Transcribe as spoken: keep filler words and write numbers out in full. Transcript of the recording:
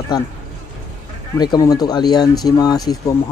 Mereka membentuk Aliansi Mahasiswa.